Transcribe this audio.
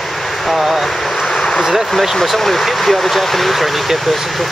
Was an affirmation by someone who appeared to be either Japanese or a Nikkei person.